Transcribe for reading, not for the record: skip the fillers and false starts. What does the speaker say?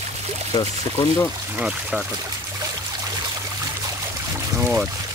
Сейчас, секунду. Вот так вот. Вот.